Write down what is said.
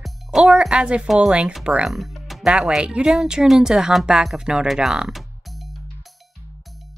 or as a full-length broom. That way, you don't turn into the humpback of Notre Dame.